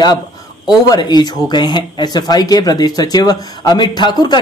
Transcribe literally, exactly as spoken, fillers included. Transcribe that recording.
अब over as हो गए हैं। एसएफआई के प्रदेश सचिव अमित ठाकुर का।